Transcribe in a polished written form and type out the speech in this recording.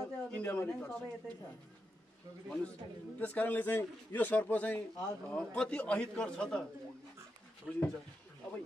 इन्डियामा रेकर्ड छ भन्नुहोस्। त्यस कारणले चाहिँ यो सर्प चाहिँ कति अहितकर छ त बुझिन्छ। अब।